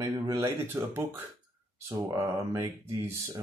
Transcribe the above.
Maybe related to a book. So make these.